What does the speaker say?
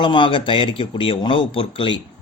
மூலமாக தயாரிக்கக்கூடிய உணவுப் பொருட்களை.